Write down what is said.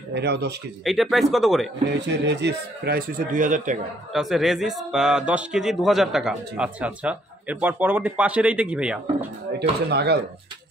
এটাও 10 কেজি। এইটার প্রাইস কত করে? এটা হচ্ছে রেজিস, প্রাইস হচ্ছে 2000 টাকা। এটা হচ্ছে রেজিস, 10 কেজি 2000 টাকা। আচ্ছা আচ্ছা। এরপর পরবর্তী পাশের এইটা কি ভাইয়া? এটা হচ্ছে নাগাল।